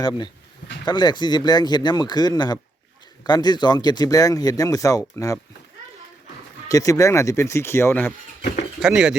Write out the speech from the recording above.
ครับนี่ คันแรก 40 แรงเฮ็ดยามมื้อคืนนะครับ คันที่สอง 70 แรงเฮ็ดยามมื้อเช้านะครับ 70 แรงน่าจะเป็นสีเขียวนะครับ คันนี้ก็สิ